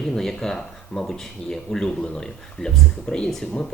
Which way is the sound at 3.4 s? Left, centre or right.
Left.